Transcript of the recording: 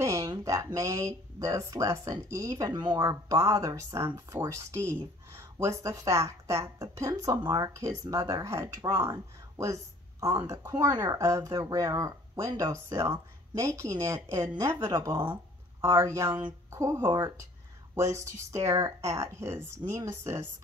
Thing that made this lesson even more bothersome for Steve was the fact that the pencil mark his mother had drawn was on the corner of the rear windowsill, making it inevitable our young cohort was to stare at his nemesis.